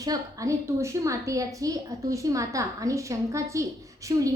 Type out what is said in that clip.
आणि तुळशी माता आणि शंखाची शिवलिंग.